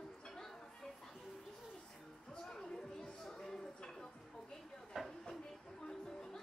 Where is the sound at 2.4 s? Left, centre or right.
Centre.